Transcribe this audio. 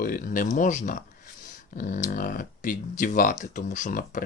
Не можна піддівати, тому що, наприклад,